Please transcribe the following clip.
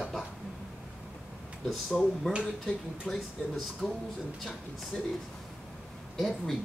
About the soul murder taking place in the schools in Chocolate Cities every